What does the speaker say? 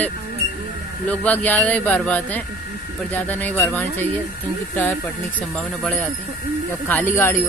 लोग बाग ज़्यादा ही भरवाते हैं, पर ज़्यादा नहीं भरवानी चाहिए क्योंकि टायर फटने की संभावना बढ़ जाती है जब खाली गाड़ी हो।